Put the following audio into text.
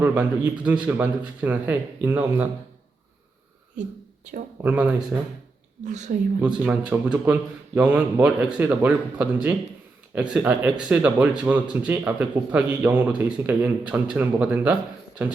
이 부등식을 만족시키는 해 있나 없나? 있죠. 얼마나 있어요? 무수히 많죠. 무수히 많죠. 무조건 0은 뭘 x에다 뭘 곱하든지 x에다 뭘 집어넣든지 앞에 곱하기 0으로 돼 있으니까 얘는 전체는 뭐가 된다? 전체.